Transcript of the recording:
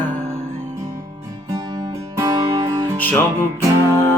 Shong buk.